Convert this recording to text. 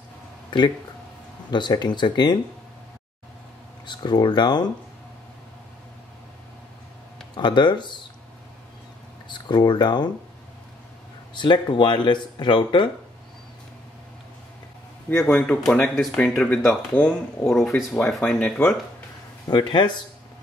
Click the settings again, scroll down, others, scroll down, select wireless router. We are going to connect this printer with the home or office Wi-Fi network. Now it has